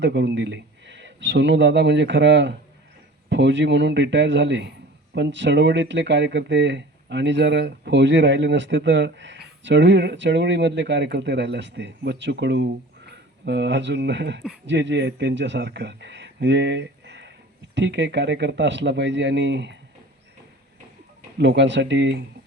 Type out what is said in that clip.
करून दिले. सोनूदादा म्हणजे खरा फौजी म्हणून रिटायर झाले, पण चळवळीतले कार्यकर्ते आणि जर फौजी राहिले नसते तर चळवळीमधले कार्यकर्ते राहिले असते. बच्चू कडू, अजून जे जे आहेत त्यांच्यासारखं. म्हणजे ठीक आहे, कार्यकर्ता असला पाहिजे आणि लोकांसाठी.